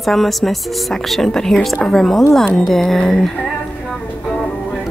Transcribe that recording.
I almost missed this section, but here's Rimmel London.